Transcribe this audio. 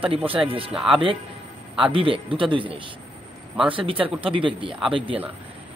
আর emotion এক জিনিস না, আবেগ আর বিবেক দুটা দুই জিনিস। মানুষের বিচার করতে হয় বিবেক দিয়ে, আবেগ দিয়ে না।